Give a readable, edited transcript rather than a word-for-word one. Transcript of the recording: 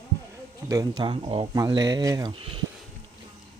เดินทางออกมาแล้ว